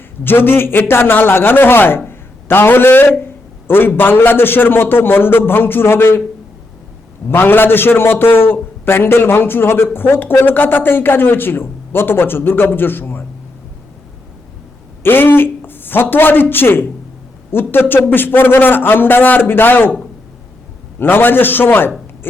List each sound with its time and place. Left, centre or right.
0.3 s a man's voice: left
7.3 s a man's voice: left
15.0 s a man's voice: left
21.0 s a man's voice: left